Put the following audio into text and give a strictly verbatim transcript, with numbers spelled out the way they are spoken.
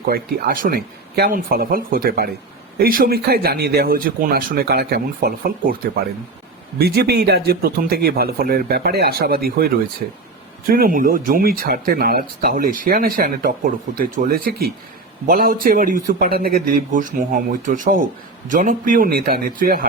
কয়েকটি আসনে কেমন ফলাফল হতে পারে। এই সমীক্ষায় জানিয়ে দেওয়া হয়েছে কোন আসনে কারা কেমন ফলাফল করতে পারেন। বিজেপি এই রাজ্যে প্রথম থেকেই ভালো ফলের ব্যাপারে আশাবাদী হয়ে রয়েছে। তৃণমূলও জমি ছাড়তে নারাজ। তাহলে শেয়ানে শেয়ানে টক্কর হতে চলেছে কি? বলা হচ্ছে এবার ইউসুফ পাঠান থেকে দিলীপ ঘোষ, মহুয়া মৈত্র সহ জনপ্রিয় নেতা নেত্রীরা।